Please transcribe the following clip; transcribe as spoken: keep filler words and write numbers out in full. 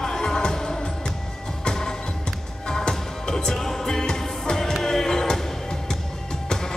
Don't be afraid.